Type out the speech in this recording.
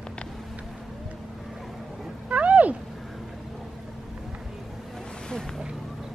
Hi.